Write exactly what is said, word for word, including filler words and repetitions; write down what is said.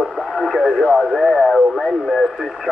Bande que je jasais, euh, ou même euh, sur le